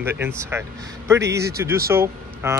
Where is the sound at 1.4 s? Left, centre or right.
Right.